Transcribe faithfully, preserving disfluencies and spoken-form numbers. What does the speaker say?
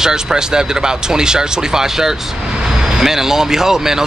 Shirts pressed up, did about twenty shirts, twenty-five shirts. Man, and lo and behold, man, those